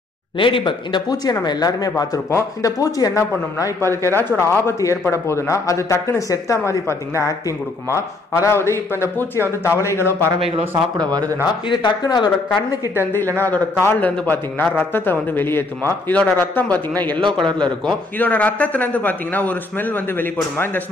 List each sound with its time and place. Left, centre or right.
0.4 s speech: left
2.3 s a man's voice: left
10.2 s speech: right
11.0 s speech: right
11.7 s speech: left
13.0 s a man's voice: left
17.2 s a man's voice: right
18.2 s a man's voice: centre